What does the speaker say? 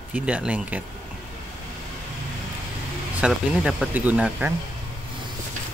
Tidak lengket. Salep ini dapat digunakan.